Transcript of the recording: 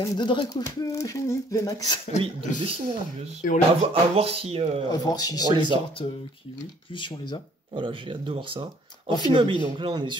De Dracaufeu Shiny VMAX. Oui, de Destinée Radieuse. Et on les À voir si À voir si c'est les on les a. cartes qui. Oui, plus si on les a. Voilà, j'ai hâte de voir ça. Amphinobi, donc là on est